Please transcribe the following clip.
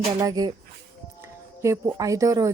అలాగే రేపు ఐదో రోజు.